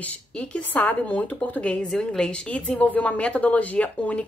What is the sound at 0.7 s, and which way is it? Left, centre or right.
A woman's voice, left.